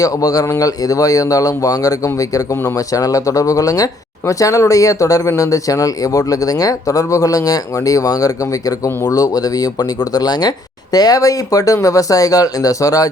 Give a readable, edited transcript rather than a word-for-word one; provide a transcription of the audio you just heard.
உபகரணங்கள் எதுவாக இருந்தாலும் வாங்கறக்கும் விற்கிறக்கும் நம்ம சேனலில் தொடர்பு கொள்ளுங்கள். நம்ம சேனலுடைய தொடர்பு என்ன வந்து சேனல் எபோட்டில் இருக்குதுங்க. தொடர்பு கொள்ளுங்க. வண்டியை வாங்கறக்கும் விற்கிறக்கும் முழு உதவியும் பண்ணி கொடுத்துடலாங்க. தேவைப்படும் விவசாயிகள் இந்த ஸ்வராஜ்.